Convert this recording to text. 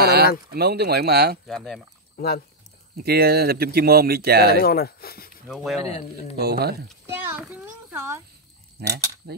Em muốn tiếng nguyện mà. Cho anh em. Anh. Kia tập trung chuyên môn đi trời. Cái này mới ngon nè. Vô hết. Nè.